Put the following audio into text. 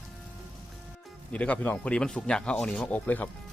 นี่เด้อครับพี่น้องพอดีมันสุกยากเขาเอานี่มาอบเลยครับ